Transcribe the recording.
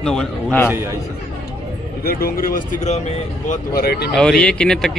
होनी चाहिए ऐसा। इधर डोंगरी वसतिगृह में बहुत वैरायटी। और ये कितने तक?